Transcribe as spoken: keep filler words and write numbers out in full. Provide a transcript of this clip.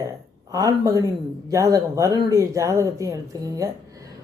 ஆண்மகனின் ஜாதகம், வரனுடைய ஜாதகத்தையும் எடுத்துக்கோங்க.